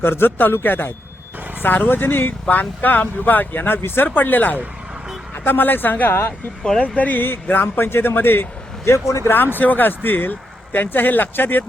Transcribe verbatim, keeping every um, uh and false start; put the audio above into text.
कर्जत तालुक्यात आहेत. सार्वजनिक बांधकाम विभाग यांना विसर पडलेला आहे. आता मला एक सांगा की पळसदरी ग्रामपंचायतीमध्ये जे कोणी ग्रामसेवक असतील, त्यांच्या हे लक्षात येत.